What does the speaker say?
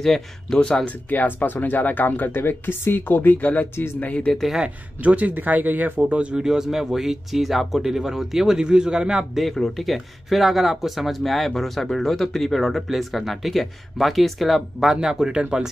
2 साल के आसपास होने जा रहा है काम करते हुए, किसी को भी गलत चीज़ नहीं देते हैं। जो चीज़ दिखाई गई है फोटोज़ वीडियोज़ में वही चीज़ आपको डिलीवर होती है। वो रिव्यूज़ वगैरह में आप देख लो, ठीक है। फिर अगर आपको समझ में आए, भरोसा बिल्ड हो तो prepaid order place करना, ठीक है। बाकी इसके अलावा बाद में आपको रिटर्न पॉलिसी।